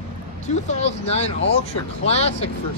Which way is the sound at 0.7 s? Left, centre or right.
Centre.